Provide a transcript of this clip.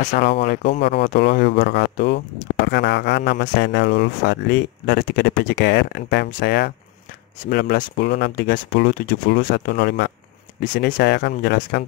Assalamualaikum warahmatullahi wabarakatuh. Perkenalkan, nama saya Nailul Fadli dari 3 DPJKR, NPM saya 1910631070 105. Di sini saya akan menjelaskan